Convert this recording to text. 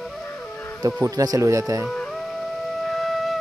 तो फूटना चालू हो जाता है।